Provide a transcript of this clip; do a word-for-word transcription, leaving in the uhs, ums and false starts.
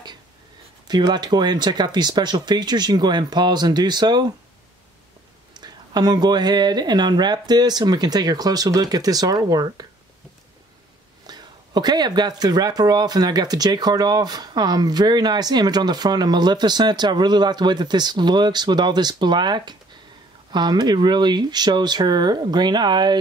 If you would like to go ahead and check out these special features, you can go ahead and pause and do so. I'm gonna go ahead and unwrap this and we can take a closer look at this artwork. Okay, I've got the wrapper off and I've got the J-card off. Um, very nice image on the front of Maleficent. I really like the way that this looks with all this black. Um, it really shows her green eyes.